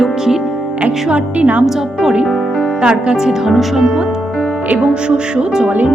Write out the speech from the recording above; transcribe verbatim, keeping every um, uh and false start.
লক্ষ্মীর একশো আটটি নাম জপ করেন, তার কাছে ধনসম্পদ এবং শস্য জলের।